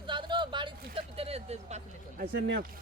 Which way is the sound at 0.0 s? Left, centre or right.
Centre.